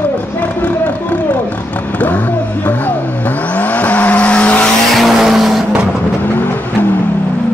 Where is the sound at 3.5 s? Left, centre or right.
Left.